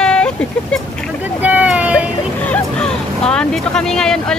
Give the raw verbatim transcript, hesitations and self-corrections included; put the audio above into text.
Have a good day! Oh, andito kami ngayon ulit.